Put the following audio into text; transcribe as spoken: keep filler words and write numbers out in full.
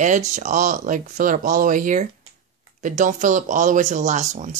Edge, all like fill it up all the way here, but don't fill up all the way to the last one.